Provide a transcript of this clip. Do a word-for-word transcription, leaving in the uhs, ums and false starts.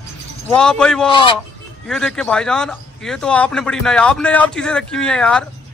वाह भाई वाह, ये देखे भाईजान, ये तो आपने बड़ी नायाब नायाब चीजें रखी हुई हैं यार।